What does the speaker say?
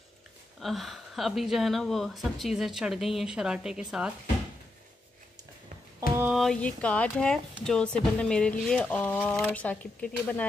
अभी जो है ना वो सब चीज़ें चढ़ गई हैं शराटे के साथ। और ये कार्ड है जो सिबल ने मेरे लिए और साकिब के लिए बनाया।